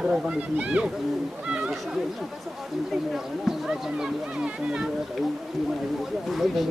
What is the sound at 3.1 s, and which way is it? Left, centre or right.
Speech, centre.